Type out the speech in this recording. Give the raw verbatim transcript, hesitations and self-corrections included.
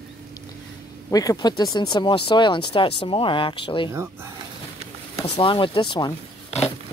We could put this in some more soil and start some more, actually. Yeah. Along with this one.